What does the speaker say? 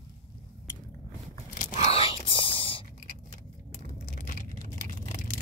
Right.